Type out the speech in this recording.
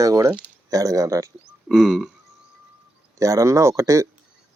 కూడా ఏడ కనరాట్లేదు. ఏడన్నా ఒకటి.